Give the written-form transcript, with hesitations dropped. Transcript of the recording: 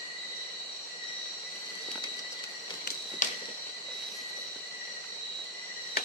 (no speech)